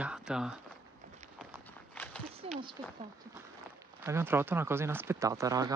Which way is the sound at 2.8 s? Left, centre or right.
Centre.